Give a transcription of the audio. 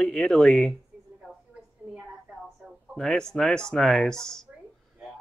Italy. Nice, nice, nice.